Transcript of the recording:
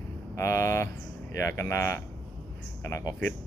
Ya kena COVID.